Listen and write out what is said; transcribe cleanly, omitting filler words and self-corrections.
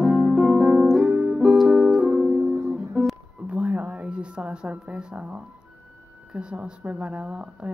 Bueno, habéis visto la sorpresa, ¿no? Que os hemos preparado.